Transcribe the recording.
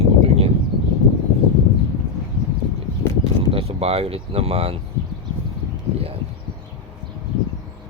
Buto niya. Tayo sa violet naman. Ayan.